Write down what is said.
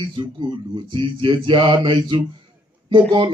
Sukulu ũsisye syana isu. Mũkolo.